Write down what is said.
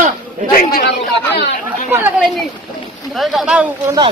Apa kalian ini? Saya nggak tahu, Komandan.